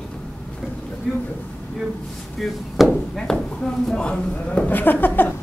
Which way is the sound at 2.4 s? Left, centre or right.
Centre.